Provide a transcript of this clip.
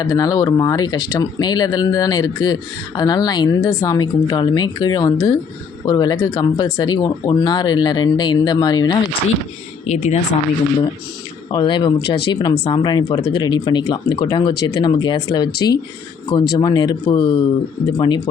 அதனால் ஒரு மாதிரி கஷ்டம். மேலே அதுலேருந்து தானே இருக்குது. அதனால் நான் எந்த சாமி கும்பிட்டாலுமே கீழே வந்து ஒரு விளக்கு கம்பல்சரி ஒன்றா இல்லை ரெண்டு எந்த மாதிரி வேணால் வச்சு ஏற்றி தான் சாமி கும்பிடுவேன். அவ்வளோதான், இப்போ முடிச்சாச்சு. இப்போ நம்ம சாம்பிராணி போடுறதுக்கு ரெடி பண்ணிக்கலாம். இந்த கொட்டாங்குச்சி எடுத்து நம்ம கேஸில் வச்சு கொஞ்சமாக நெருப்பு இது பண்ணி.